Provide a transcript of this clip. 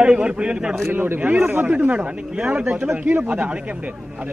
கீழே போத்துட்டு மேடம், மேலே தைக்கல, கீழே போட்டு அடைக்க முடியாது.